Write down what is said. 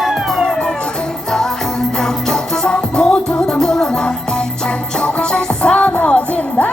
꽃이 핀다. 그녀 곁에서 모두 다 물러나. 이제 조금씩 사나워진다.